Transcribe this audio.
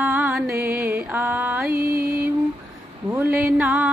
आई हूँ। भोलेनाथ।